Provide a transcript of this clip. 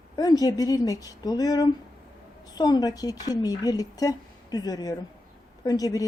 Önce bir ilmek doluyorum. Sonraki iki ilmeği birlikte düz örüyorum. Önce bir